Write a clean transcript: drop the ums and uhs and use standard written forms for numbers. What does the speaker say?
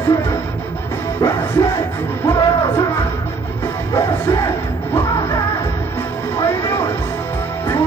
How you doing?